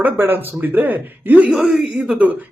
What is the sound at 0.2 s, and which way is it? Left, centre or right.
Speech, right.